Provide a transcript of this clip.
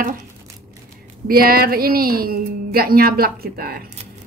Biar ini nggak nyablak kita.